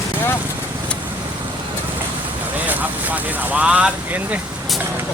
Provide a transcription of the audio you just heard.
เดี๋ยวนี้ครับป้าเทนอาวาส เอ็นดิ